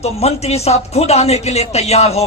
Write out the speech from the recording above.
तो मंत्री साहब खुद आने के लिए तैयार हो।